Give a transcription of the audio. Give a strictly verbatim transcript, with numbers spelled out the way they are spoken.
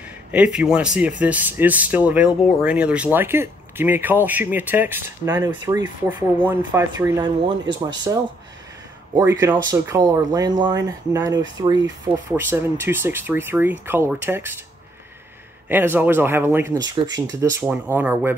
If you want to see if this is still available or any others like it, give me a call, shoot me a text. nine oh three, four four one, five three nine one is my cell. Or you can also call our landline, nine oh three, four four seven, two six three three, call or text. And as always, I'll have a link in the description to this one on our website.